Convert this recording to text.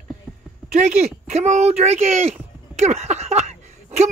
Drakey, come on, Drakey. Come on. Come